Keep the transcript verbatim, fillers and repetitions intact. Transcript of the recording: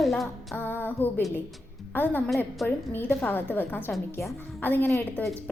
ഉള്ള ഹൂബില്ലേ, അത് നമ്മൾ എപ്പോഴും മീതെ ഭാഗത്ത് വെക്കാൻ ശ്രമിക്കുക. അതിങ്ങനെ എടുത്ത് വെച്ച്.